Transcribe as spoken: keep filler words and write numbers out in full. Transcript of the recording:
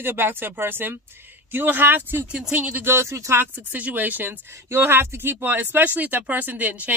Go back to a person. You don't have to continue to go through toxic situations. You don't have to keep on, especially if that person didn't change.